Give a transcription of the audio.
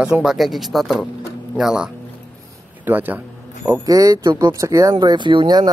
Langsung pakai Kickstarter, nyala. Itu aja. Oke, cukup sekian reviewnya.